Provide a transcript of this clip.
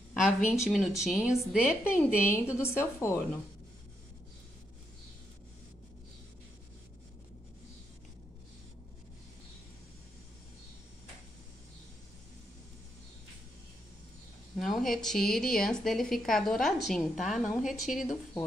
a 20 minutinhos, dependendo do seu forno. Não retire antes dele ficar douradinho, tá? Não retire do forno.